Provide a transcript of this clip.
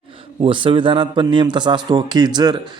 व संविधानात पण नियम तसा असतो की जर.